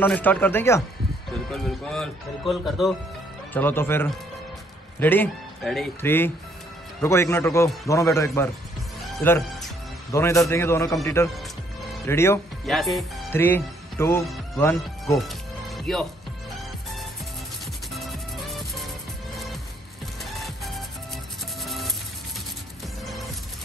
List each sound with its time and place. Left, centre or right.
0.0 s a man's voice: centre
9.0 s music: centre
10.1 s a man's voice: centre
17.9 s music: centre